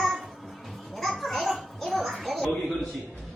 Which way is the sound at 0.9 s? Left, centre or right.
Centre.